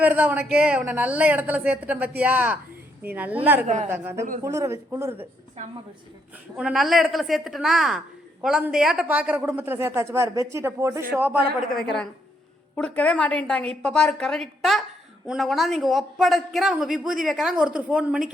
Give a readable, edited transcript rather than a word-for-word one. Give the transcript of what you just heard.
வருதா உனக்கு? உன்னை நல்ல இடத்துல சேர்த்துட்டேன் பத்தியா? நீ நல்லா இருக்கணும் தங்கம். அந்த குளிர குளிருது. உன்னை நல்ல இடத்துல சேர்த்துட்டேனா குழந்தையாட்ட பார்க்குற குடும்பத்தில் சேர்த்தாச்சு பாரு. பெட்ஷீட்டை போட்டு ஷோபால படுக்க வைக்கிறாங்க, கொடுக்கவே மாட்டேன்ட்டாங்க. இப்போ பாரு, கரெக்டாக உன்னை கொண்டாந்து இங்கே ஒப்படைக்கிறேன். அவங்க விபூதி வைக்கிறாங்க. ஒருத்தர் ஃபோன் பண்ணி.